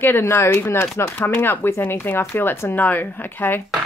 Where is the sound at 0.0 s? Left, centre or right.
Left.